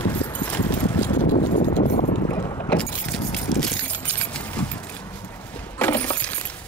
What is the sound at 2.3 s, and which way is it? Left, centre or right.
Boat, centre.